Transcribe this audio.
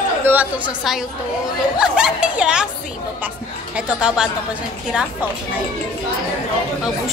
Meu batom já saiu todo. E é assim, vou retocar o batom pra gente tirar a foto, né? O